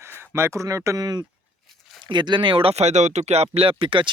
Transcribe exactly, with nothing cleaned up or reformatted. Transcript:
मायक्रोन्यूटन घेतल्याने एवढा फायदा होतो की आपल्या पिकाची.